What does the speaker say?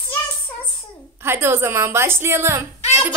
Yaşasın. Hadi o zaman başlayalım. Hadi.